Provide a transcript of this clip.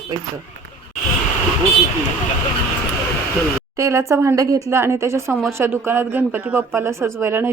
तेलाचं भांडं घेतलं आणि त्याच्या समोरच्या दुकानात गणपती बाप्पाला सजवायला.